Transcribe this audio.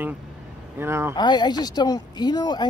You know? I just don't, you know, I